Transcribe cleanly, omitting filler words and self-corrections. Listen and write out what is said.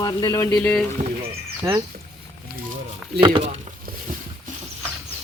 വണ്ടിയിൽ ലീവാ.